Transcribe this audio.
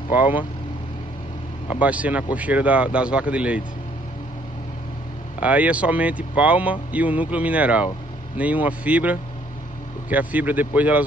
Palma, abastecendo a cocheira das vacas de leite. Aí é somente palma e o núcleo mineral, nenhuma fibra, porque a fibra depois elas